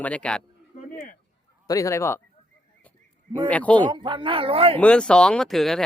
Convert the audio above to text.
บรรยากาศ ตัวนี้ ตัวนี้เท่าไหร่พ่อ แม่โค้ง 2,500 12,000มาถือกันแท้